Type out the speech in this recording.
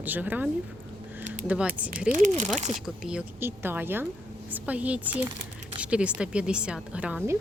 Грамів 20 гривень 20 копійок. І тая спагетті 450 грамів.